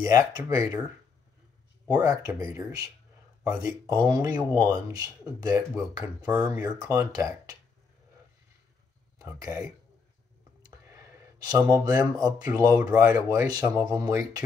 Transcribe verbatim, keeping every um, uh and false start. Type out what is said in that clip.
The activator or activators are the only ones that will confirm your contact. Okay. Some of them upload right away. Some of them wait two.